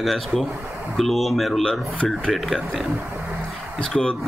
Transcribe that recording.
इसको glomerular filtrate कहते हैं। इसको।